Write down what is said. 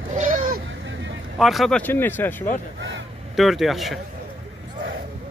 Arxadakının neçə yaşı var? 4 yaşı.